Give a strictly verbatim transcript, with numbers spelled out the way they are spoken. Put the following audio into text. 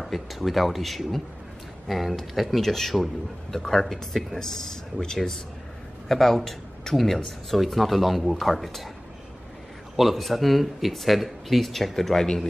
Carpet without issue. And let me just show you the carpet thickness, which is about two mils, so it's not a long wool carpet. All of a sudden it said, please check the driving.